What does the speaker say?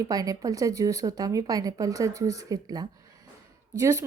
पायनॅपलचा juice होता, मी पायनॅपलचा juice घेतला. Juice.